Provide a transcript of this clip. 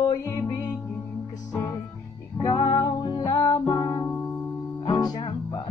Ibigin kasi ikaw lamang ang siyang.